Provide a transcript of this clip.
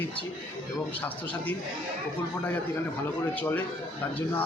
দিচ্ছি এবং স্বাস্থ্যসাথী প্রকল্পটা যাতে এখানে ভালো করে চলে তার জন্য।